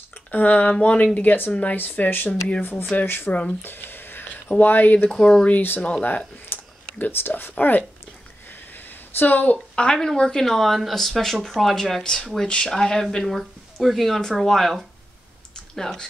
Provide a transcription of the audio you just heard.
I'm wanting to get some nice fish, some beautiful fish from Hawaii, the coral reefs, and all that good stuff. Alright. So, I've been working on a special project, which I have been working on for a while now.